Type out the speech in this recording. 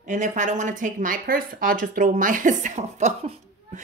And if I don't want to take my purse, I'll just throw my cell phone.